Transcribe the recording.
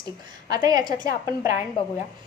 आता याच्यातले आपण ब्रँड बघूया.